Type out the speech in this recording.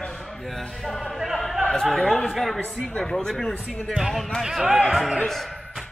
Yeah. That's what They always got to receive there, bro. They've been receiving there all night, bro.